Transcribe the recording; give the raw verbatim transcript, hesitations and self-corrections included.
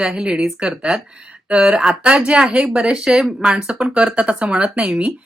आहे लेडीज करतात. तर आता जे आहे बरेचसे माणसं पण करतात असं म्हणत नाही मी.